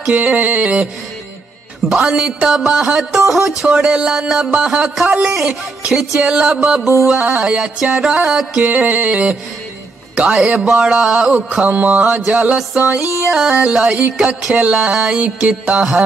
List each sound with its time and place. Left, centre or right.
0.0 s music: centre
1.9 s music: centre
11.3 s music: centre